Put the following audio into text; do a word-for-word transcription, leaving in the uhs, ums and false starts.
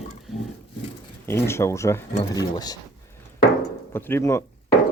Інша вже нагрілась. Потрібно.